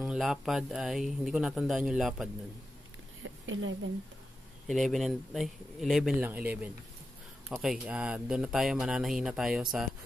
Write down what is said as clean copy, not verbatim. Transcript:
Ang lapad ay, hindi ko natandaan yung lapad nun. 11. 11 and, ay, 11 lang, 11. Okay, doon na tayo, mananahi na tayo sa